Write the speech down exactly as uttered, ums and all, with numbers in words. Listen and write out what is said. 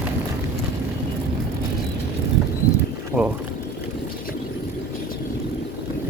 Oh.